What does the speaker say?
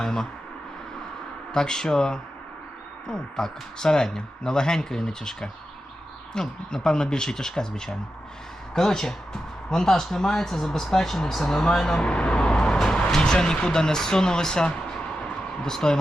Так що, ну так, середнє, не легеньке і не тяжке. Ну, напевно, більше тяжке, звичайно. Коротше, вантаж тримається, забезпечений, все нормально. Нічого нікуди не зсунулося. Достойно.